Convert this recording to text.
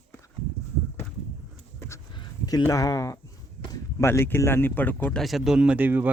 किल्ला हा बालेकिल्ला आणि पडकोट अशा दोनमध्ये विभाग.